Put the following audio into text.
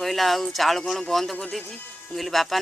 କହିଲା, ଆଉ ଚାଉଳ କ'ଣ ବନ୍ଦ କରିଦେଇଛି? ମୁଁ କହିଲି, ବାପା।